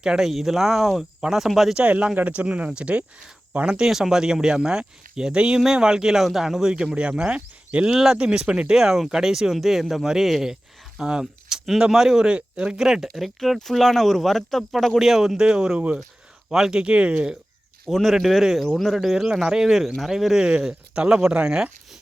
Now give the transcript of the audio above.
இதெல்லாம் பணம் சம்பாதிச்சா எல்லாம் கிடச்சிரும்னு நினச்சிட்டு பணத்தையும் சம்பாதிக்க முடியாமல், எதையுமே வாழ்க்கையில் வந்து அனுபவிக்க முடியாமல் எல்லாத்தையும் மிஸ் பண்ணிவிட்டு அவங்க கடைசி வந்து இந்த மாதிரி ஒரு ரிக்ரெட்ஃபுல்லான ஒரு வருத்தப்படக்கூடிய வந்து ஒரு வாழ்க்கைக்கு ஒன்று ரெண்டு பேர், ஒன்று ரெண்டு பேர் இல்லை, நிறைய பேர் தள்ளப்படுறாங்க.